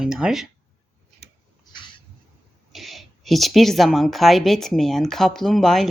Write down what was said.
Oynar. Hiçbir zaman kaybetmeyen kaplumbağayla.